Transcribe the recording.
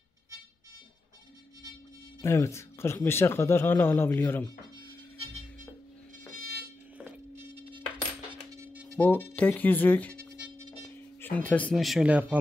Evet, 45'e kadar hala alabiliyorum. Bu tek yüzük. Şunun testini şöyle yapalım.